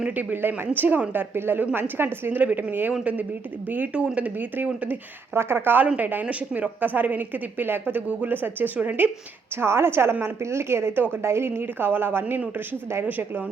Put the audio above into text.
Immunity build అయ్యి మంచిగా ఉంటారు పిల్లలు. మంచిగా అంటే అసలు ఇందులో విటమిన్ ఏ ఉంటుంది, B2 ఉంటుంది, B3 ఉంటుంది, రకరకాలు ఉంటాయి. డైనోషేక్ మీరు ఒక్కసారి వెనక్కి తిప్పి లేకపోతే గూగుల్లో సెర్చ్ చేసి చూడండి. చాలా చాలా మన పిల్లలకి ఏదైతే ఒక డైలీ నీడ్ కావాలో అవన్నీ న్యూట్రిషన్స్ డైనోషేక్లో.